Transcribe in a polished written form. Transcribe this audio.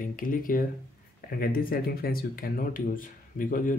Then click here, and get this setting friends you cannot use because your